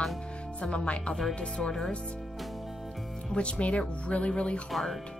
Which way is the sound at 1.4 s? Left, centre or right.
Left.